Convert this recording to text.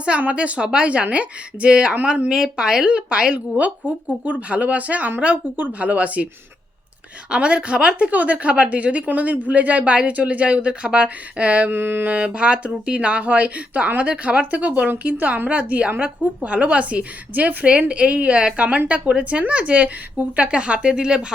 আমাদের সবাই জানে যে আমার মেয়ে পায়েল, পায়েল গুহ খুব কুকুর ভালোবাসে, আমরাও কুকুর ভালোবাসি। আমাদের খাবার থেকে ওদের খাবার দিই। যদি কোনো দিন ভুলে যায়, বাইরে চলে যায়, ওদের খাবার ভাত রুটি না হয়, তো আমাদের খাবার থেকেও বরং কিন্তু আমরা দিই, আমরা খুব ভালোবাসি। যে ফ্রেন্ড এই কমেন্টটা করেছেন না যে কুকুরটাকে হাতে দিলে।